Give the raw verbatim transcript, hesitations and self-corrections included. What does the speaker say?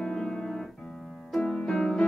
(no speech)